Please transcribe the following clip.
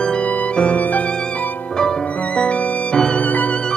(no speech)